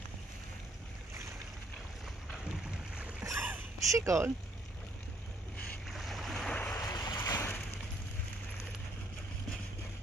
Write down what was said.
She gone.